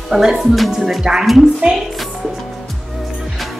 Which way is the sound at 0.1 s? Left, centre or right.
Centre.